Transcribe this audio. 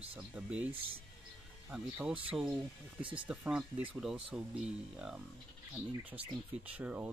Of the base. It also, if this is the front, this would also be an interesting feature.